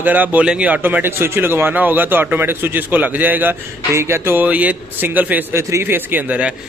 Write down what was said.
अगर आप बोलेंगे ऑटोमेटिक स्विच लगवाना होगा तो ऑटोमेटिक स्विच इसको लग जाएगा, ठीक है। तो ये single phase 3 phase के अंदर है।